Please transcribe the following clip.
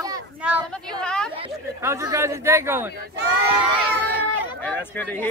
No. Some of you have? How's your guys' day going? Hey, that's good to hear.